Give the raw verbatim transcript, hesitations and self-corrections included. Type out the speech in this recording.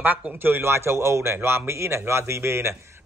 Bác cũng chơi loa châu Âu này, loa Mỹ này, loa gi bê này.